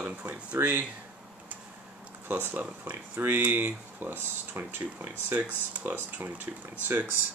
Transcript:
11.3 plus 11.3 plus 22.6 plus 22.6.